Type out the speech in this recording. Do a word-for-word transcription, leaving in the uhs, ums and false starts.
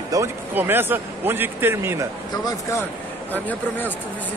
Da onde que começa, onde que termina? Então vai ficar a minha promessa para o visitante.